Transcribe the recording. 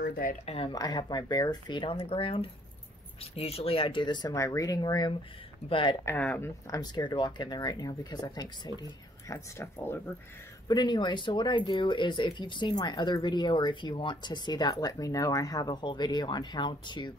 That I have my bare feet on the ground. Usually I do this in my reading room, but I'm scared to walk in there right now because I think Sadie had stuff all over. But anyway, so what I do is, if you've seen my other video or if you want to see that, let me know. I have a whole video on how to